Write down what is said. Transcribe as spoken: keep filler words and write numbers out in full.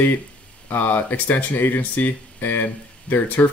Uh, Extension Agency and their turf.